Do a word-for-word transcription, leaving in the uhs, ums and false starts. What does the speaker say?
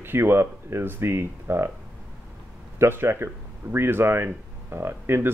Queue up is the uh, dust jacket redesign uh, in.